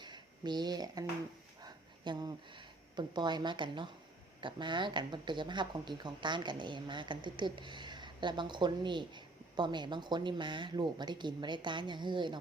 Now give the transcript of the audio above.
มีอัน อย่างเปิ้นป่อยมากั๋นเนาะ ก็มากั๋น เปิ้นก็จะมาฮับของกิ๋นของตานกั๋นเอง มากั๋นตึ๊ดๆ แล้วบางคนนี่ ป้อแม่บางคนนี่มา ลูกบ่ได้กิ๋นบ่ได้ตานหยังหื้อเนาะ